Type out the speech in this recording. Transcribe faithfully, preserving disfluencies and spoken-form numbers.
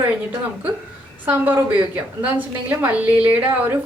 കഴിഞ്ഞിട്ട് നമുക്ക് സാമ്പാർ ഉപയോഗിക്കാം. എന്താണെന്ന് വെച്ചിട്ടുണ്ടെങ്കിൽ മല്ലിയിലയുടെ ആ ഒരു